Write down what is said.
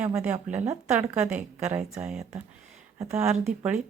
यामध्ये आपल्याला तडका करायचा आहे. आता अर्धी पळी.